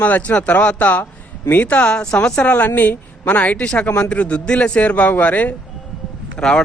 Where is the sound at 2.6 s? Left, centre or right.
Left.